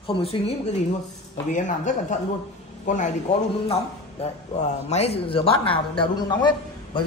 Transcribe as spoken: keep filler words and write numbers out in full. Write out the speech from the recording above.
Không phải suy nghĩ một cái gì luôn, bởi vì em làm rất cẩn thận luôn. Con này thì có đun nước nóng. Đấy, máy rửa bát nào đều đun nước nóng hết. Bởi